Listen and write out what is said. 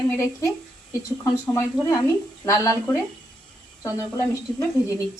রেখে কিছুক্ষণ সময় ধরে আমি লাল লাল করে চন্দ্রকোলা মিষ্টিগুলো ভেজে নিচ্ছি।